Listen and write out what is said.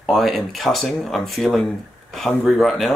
I am cutting. I'm feeling hungry right now.